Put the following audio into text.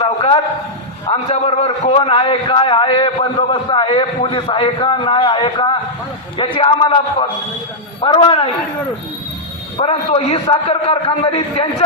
चौकात आमच्या बरोबर कोण आहे, काय आहे, बंदोबस्त आहे, पोलीस आहे का नाही आहे का, याची आम्हाला पर्वा नाही. परंतु ही साखर कारखानदारी त्यांच्या.